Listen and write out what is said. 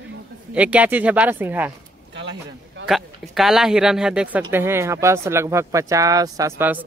ये क्या चीज है? बारहसिंघा, काला हिरन। काला हिरन है, देख सकते हैं यहाँ पर लगभग 50 आसपास।